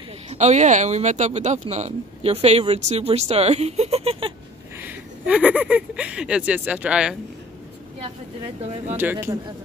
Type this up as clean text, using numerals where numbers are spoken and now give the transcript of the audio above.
Oh yeah, and we met up with Afnan, your favorite superstar. Yes, after Aya. Joking.